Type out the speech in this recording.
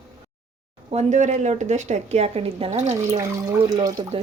1.5 ಲೋಟದಷ್ಟು ಅಕ್ಕಿ ಹಾಕೊಂಡಿದ್ನಲ್ಲ, ನಾನಿಲ್ಲಿ ಒಂದು 3 ಲೋಟದಷ್ಟು.